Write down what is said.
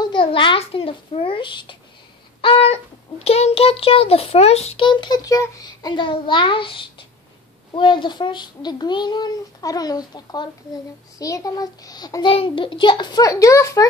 The last and the first game catcher, the first game catcher, and the last, where the first, the green one, I don't know what they're called because I don't see it that much. And then do the first.